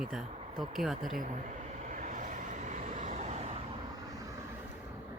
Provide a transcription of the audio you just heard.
토끼와 드래곤.